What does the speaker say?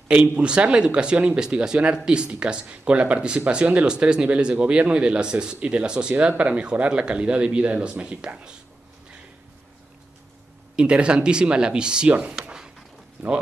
E impulsar la educación e investigación artísticas con la participación de los tres niveles de gobierno y de la sociedad para mejorar la calidad de vida de los mexicanos. Interesantísima la visión, ¿no?